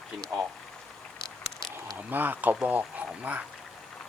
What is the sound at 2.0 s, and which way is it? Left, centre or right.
Speech, right.